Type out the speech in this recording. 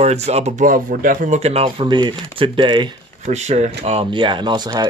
Up above were definitely looking out for me today, for sure. Yeah, and also